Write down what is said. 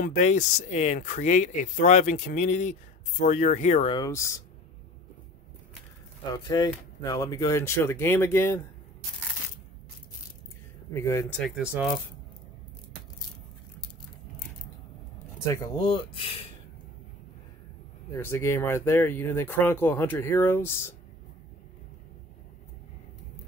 Base and create a thriving community for your heroes. Okay, now let me go ahead and show the game again. Let me go ahead and take this off. Take a look. There's the game right there, Eiyuden Chronicle 100 Heroes.